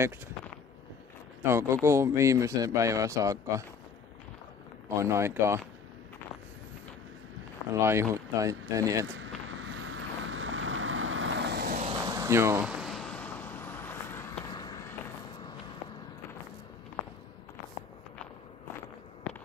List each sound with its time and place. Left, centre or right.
1.4 s a man's voice: centre
4.8 s a man's voice: centre
7.8 s a man's voice: centre
9.6 s vehicle: right
12.1 s vehicle: centre